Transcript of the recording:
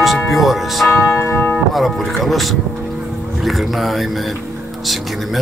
Επί ώρες. Πάρα πολύ καλός. Ειλικρινά είμαι συγκινημένος.